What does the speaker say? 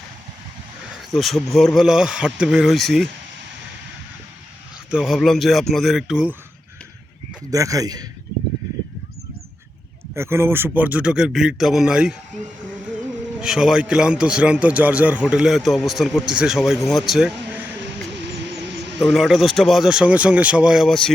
তো সব ভোরবেলা হাঁটতে বের হয়েছি, তো ভাবলাম যে আপনাদের একটু দেখাই। এখন অবশ্য পর্যটকের ভিড় তেমন নাই, সবাই ক্লান্ত শ্রান্ত, যার যার হোটেলে হয়তো অবস্থান করতেছে, সবাই ঘুমাচ্ছে। তবে 9টা 10টা বাজার সঙ্গে সঙ্গে সবাই আবার সি।